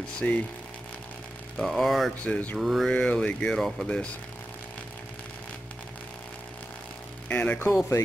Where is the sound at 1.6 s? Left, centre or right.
Centre.